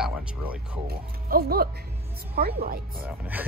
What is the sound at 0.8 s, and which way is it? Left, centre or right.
Speech, right.